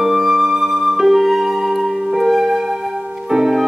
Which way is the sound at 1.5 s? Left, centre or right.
Centre.